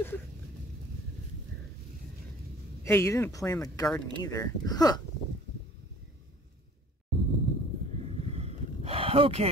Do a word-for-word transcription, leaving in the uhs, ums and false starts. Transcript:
Hey, you didn't play in the garden either. Huh. Okay.